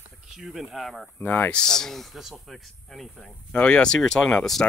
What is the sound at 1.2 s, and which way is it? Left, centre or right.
Speech, left.